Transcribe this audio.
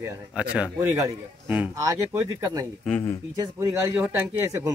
गया है। अच्छा। पूरी गाड़ी का। आगे कोई दिक्कत नहीं है, पीछे से पूरी गाड़ी जो है टंकी ऐसे घूम।